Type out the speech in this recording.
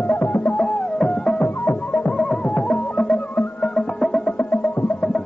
(no speech)